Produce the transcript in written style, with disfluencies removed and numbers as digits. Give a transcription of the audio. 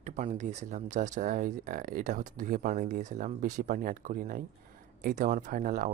একটু পানি দিয়েছিলাম জাস্ট, এটা হচ্ছে ধুয়ে পানি দিয়েছিলাম, বেশি পানি অ্যাড করি নাই। এই তো আমার ফাইনাল।